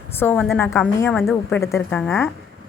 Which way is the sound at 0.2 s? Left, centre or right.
Centre.